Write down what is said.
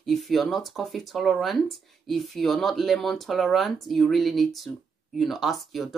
If you're not coffee tolerant, if you're not lemon tolerant, you really need to, ask your